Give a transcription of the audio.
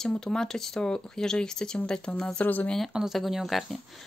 Mu tłumaczyć, to jeżeli chcecie mu dać to na zrozumienie, ono tego nie ogarnie.